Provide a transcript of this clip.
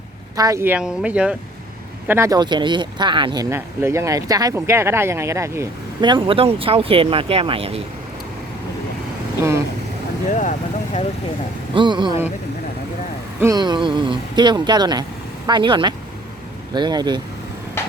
ถ้าเอียงไม่เยอะ ก็น่าจะโอเคนะพี่ถ้าอ่านเห็นนะหรือยังไงจะให้ผมแก้ก็ได้ยังไงก็ได้พี่ ไม่งั้นผมก็ต้องเช่าเครนมาแก้ใหม่อะพี่ มันเยอะอ่ะ มันต้องใช้รถเครนอ่ะ อืมอืม ไม่ถึงขนาดนั้นก็ได้ อืมพี่ให้ผมแก้ตัวไหนป้ายนี้ก่อนไหมหรือยังไงดี